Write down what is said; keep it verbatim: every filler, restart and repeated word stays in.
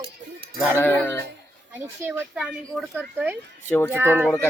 झाड. आणि शेवटचा आम्ही गोड करतोय. शेवटचं तोंड गोड.